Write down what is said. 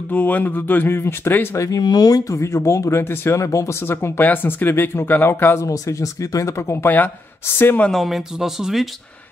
Do ano de 2023. Vai vir muito vídeo bom durante esse ano. É bom vocês acompanhar, se inscrever aqui no canal, caso não seja inscrito ainda, para acompanhar semanalmente os nossos vídeos.